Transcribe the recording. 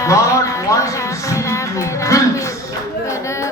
God wants to see you built.